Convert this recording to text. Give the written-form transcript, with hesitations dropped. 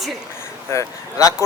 হ্যাঁ, রাগ।